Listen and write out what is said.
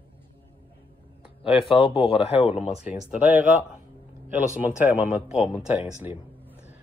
Det är förborrade hål om man ska installera, eller så monterar man med ett bra monteringslim.